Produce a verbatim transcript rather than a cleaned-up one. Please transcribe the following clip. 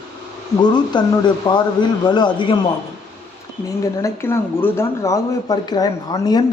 குரு தன்னுடைய பார்வையில் வலு அதிகமாகும். நீங்கள் நினைக்கலாம், குரு தான் ராகுவை பார்க்கிறாய், நான் ஏன்?